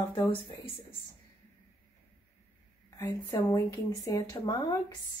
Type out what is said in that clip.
Love those faces. And some winking Santa mugs.